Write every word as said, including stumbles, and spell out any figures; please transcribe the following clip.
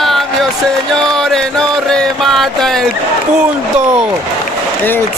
Cambio, señores, no remata el punto. El